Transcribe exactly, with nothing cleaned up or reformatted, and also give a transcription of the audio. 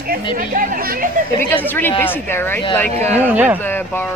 Maybe. Yeah, because it's really busy there, right? Yeah. Like uh, Mm, yeah. with the bar.